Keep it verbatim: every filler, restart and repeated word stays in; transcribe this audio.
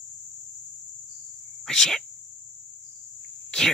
Shit. Get her.